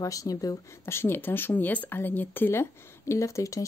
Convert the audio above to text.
Właśnie był, znaczy nie, ten szum jest, ale nie tyle, ile w tej części.